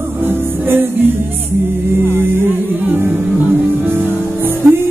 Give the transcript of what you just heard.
Ergilsee.